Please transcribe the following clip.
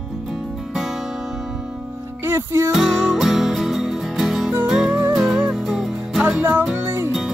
If you are lonely.